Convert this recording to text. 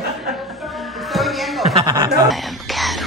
Estoy viendo.